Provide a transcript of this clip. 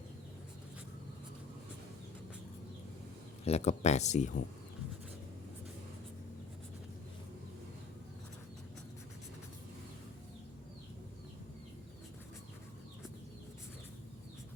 แล้วก็846